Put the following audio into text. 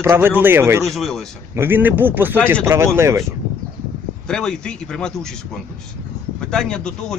Справедливий. Не розвилося. Ну він не був по суті Питання до справедливий. конкурсу. Треба йти і приймати участь в конкурсі. Питання до того,